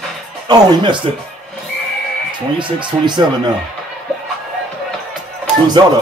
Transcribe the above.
Oh, he missed it. 26-27 now. Zelda.